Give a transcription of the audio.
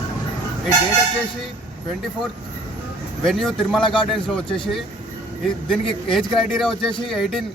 ఈ డేట్ వచ్చేసి 24th, venue Tirumala గార్డెన్స్లో వచ్చేసి. దీనికి ఏజ్ క్రైటీరియా వచ్చేసి 18.